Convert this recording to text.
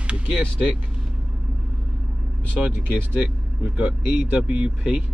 Your gear stick, beside your gear stick, we've got EWP.